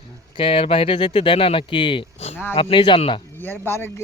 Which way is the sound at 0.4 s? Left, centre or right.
Left.